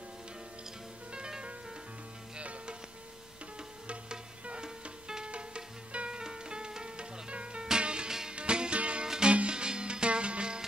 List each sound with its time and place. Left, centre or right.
4.5 s music: right